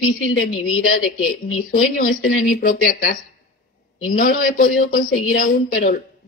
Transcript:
Difícil de mi vida, de que mi sueño es tener mi propia casa. Y no lo he podido conseguir aún, pero.